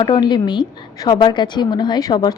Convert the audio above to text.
Not only me, সবার কাছেই মনে হয় সবার।